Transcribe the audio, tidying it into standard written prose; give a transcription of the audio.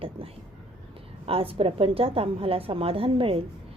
नाही. आज प्रपंचात आम्हाला समाधान मिळेल.